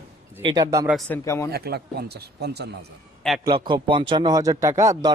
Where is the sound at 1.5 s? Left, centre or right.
Right.